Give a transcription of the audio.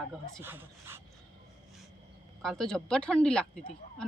લાગે હસી ખબર. કાલ તો જબ્બર ઠંડી લાગતી હતી. અને.